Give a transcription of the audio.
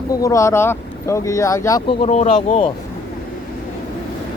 약국으로 와라. 저기 약국으로 오라고.